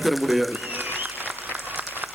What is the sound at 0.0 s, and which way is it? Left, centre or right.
Speech, centre.